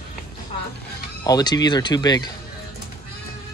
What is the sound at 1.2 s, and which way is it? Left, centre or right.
Speech, centre.